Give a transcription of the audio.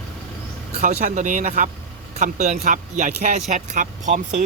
เขาชั่นตัวนี้นะครับคำเตือนครับ อย่าแค่แชทครับ พร้อมซื้อ